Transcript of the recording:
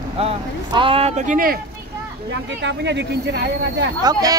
Begini, yang kita punya dikincir air aja. Oke.